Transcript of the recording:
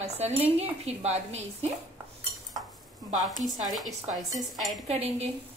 Muscle लेंगे, फिर बाद में इसे बाकी सारे स्पाइसेस ऐड करेंगे।